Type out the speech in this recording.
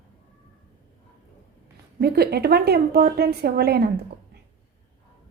మీకు ఎటువంటి ఇంపార్టెన్స్ ఇవ్వలేనందుకు.